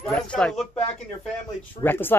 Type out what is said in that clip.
You guys gotta look back in your family tree. Reckless.